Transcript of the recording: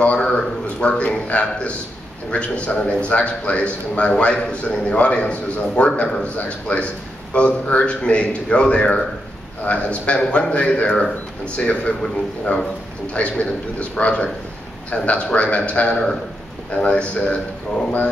Daughter who was working at this enrichment center named Zach's Place, and my wife, who's sitting in the audience, who's a board member of Zach's Place, both urged me to go there and spend one day there and see if it wouldn't, entice me to do this project. And that's where I met Tanner. And I said, oh my